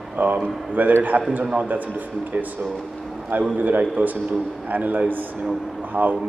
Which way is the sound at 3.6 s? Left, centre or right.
Right.